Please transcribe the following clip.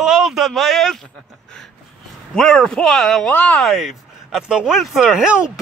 Hello, Dunlayers. We're reporting live at the Windsor Hill